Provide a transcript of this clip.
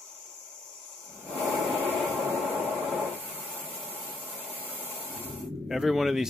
Every one of these